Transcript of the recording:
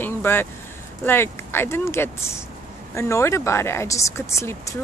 But like, I didn't get annoyed about it. I just could sleep through.